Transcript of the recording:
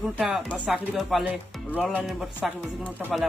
কোনোটা বা চাকরি বা পালে রোড লাইনের বা চাকরি বাকরি কোনোটা পালে।